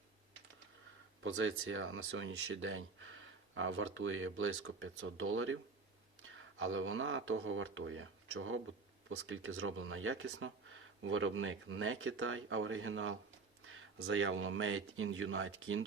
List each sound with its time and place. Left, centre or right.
1.2 s speech: right